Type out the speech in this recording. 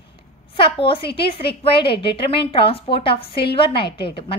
Suppose it is required a determine transport of silver nitrate.